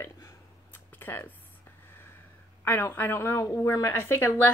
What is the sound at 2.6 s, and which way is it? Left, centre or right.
Speech, left.